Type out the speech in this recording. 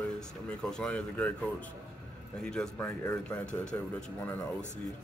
I mean, Coach Lanier is a great coach, and he just brings everything to the table that you want in the OC.